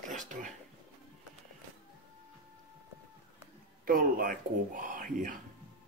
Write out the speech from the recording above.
Tästä toi tollain kuva ja.